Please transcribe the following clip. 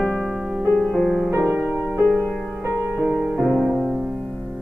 (no speech)